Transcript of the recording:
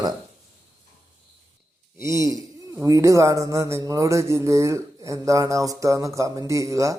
ഈ വീഡിയോ കാണുന്ന നിങ്ങളുടെ ജില്ലയിൽ എന്താണ് അവസ്ഥ എന്ന് കമൻറ്റ് ചെയ്യുക.